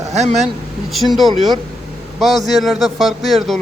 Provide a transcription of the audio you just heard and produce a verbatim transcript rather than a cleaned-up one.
Hemen içinde oluyor. Bazı yerlerde farklı yerde oluyor.